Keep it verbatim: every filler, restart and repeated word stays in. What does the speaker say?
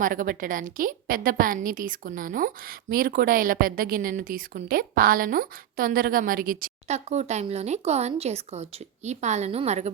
మరగబెట్టడానికి పెద్ద ప్యాన్ని తీసుకున్నాను. మీరు కూడా ఇలా పెద్ద గిన్నెను తీసుకుంటే పాలను తొందరగా మరిగించి తక్కువ టైంలోనే కోవాని చేసుకోవచ్చు. ఈ పాలను మరగ.